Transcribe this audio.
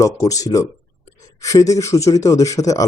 Lock করছিল। সেই দিকে সুচরিতা ওদের সাথে।